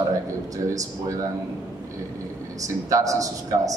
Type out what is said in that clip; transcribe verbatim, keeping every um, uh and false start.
Para que ustedes puedan eh, sentarse en sus casas.